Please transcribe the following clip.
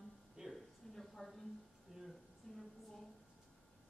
Here. Senator Parton. Here. Senator Poole.